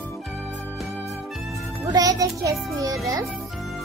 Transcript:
Burayı da kesmiyoruz.